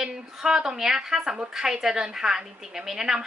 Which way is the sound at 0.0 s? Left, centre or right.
Centre.